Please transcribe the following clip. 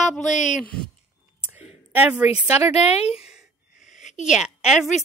Probably every Saturday. Yeah, every